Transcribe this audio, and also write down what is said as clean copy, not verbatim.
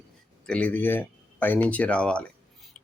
తెలియదుగా, పైనుంచి రావాలి.